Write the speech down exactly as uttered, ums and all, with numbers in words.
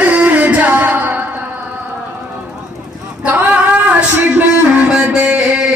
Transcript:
जाता। काश गुंबदे।